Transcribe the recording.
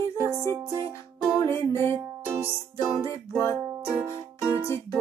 Université, on les met tous dans des boîtes, petites boîtes.